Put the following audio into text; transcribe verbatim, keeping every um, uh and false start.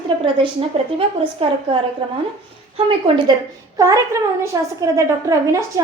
ಪ್ರದರ್ಶನ, ಪ್ರತಿಭಾ ಪುರಸ್ಕಾರ ಕಾರ್ಯಕ್ರಮವನ್ನು ಹಮ್ಮಿಕೊಂಡಿದ್ದರು. ಕಾರ್ಯಕ್ರಮವನ್ನು ಶಾಸಕರಾದ ಡಾಕ್ಟರ್ ಅವಿನಾಶ್.